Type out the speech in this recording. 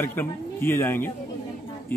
कार्यक्रम किए जाएंगे।